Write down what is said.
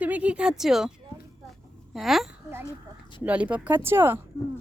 তুমি কি খাচ্ছ? হ্যাঁ, ললিপপ খাচ্ছ?